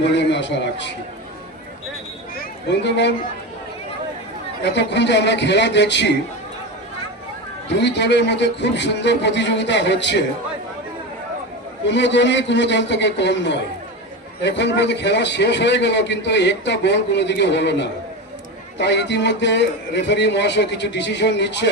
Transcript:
বলে আমি আশা রাখছি। বন্ধুগণ, এতক্ষণ যে আমরা খেলা দেখছি, দুই দলের মধ্যে খুব সুন্দর প্রতিযোগিতা হচ্ছে। কোনো দলই কোনো দল থেকে কম নয়। এখন পর্যন্ত খেলা শেষ হয়ে গেল, কিন্তু একটা বল কোনো দিকে হলো না। তাই ইতিমধ্যে রেফারি মহাশয় কিছু ডিসিশন নিচ্ছে।